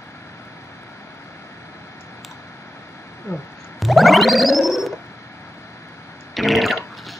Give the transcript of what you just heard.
Oh.